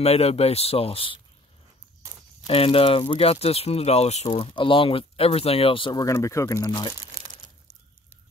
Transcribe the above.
Tomato-based sauce. And we got this from the dollar store, along with everything else that we're going to be cooking tonight.